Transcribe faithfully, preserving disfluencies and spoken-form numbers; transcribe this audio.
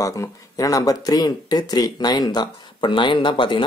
பார்க்கணும். ஏன்னா number three into three nine தான். இப்போ நைன் தான் பார்த்தீங்கன்னா.